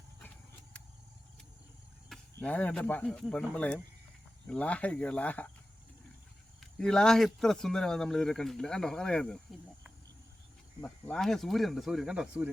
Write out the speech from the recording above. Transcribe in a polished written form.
ഞാനും എന്റെ പെണ്ണുമ്പിള്ളയും ളാഹ. ഈ ളാഹ ഇത്ര സുന്ദരമാണ് നമ്മൾ ഇതുവരെ കണ്ടിട്ടില്ല. കണ്ടോ? അറിയാമോ? ളാഹ സൂര്യനുണ്ട്, സൂര്യൻ കണ്ടോ? സൂര്യൻ.